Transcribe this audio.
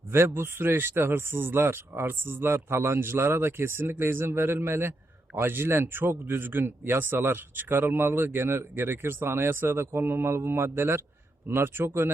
Ve bu süreçte hırsızlar, arsızlar, talancılara da kesinlikle izin verilmeli. Acilen çok düzgün yasalar çıkarılmalı. Gene gerekirse anayasaya da konulmalı bu maddeler. Bunlar çok önemli.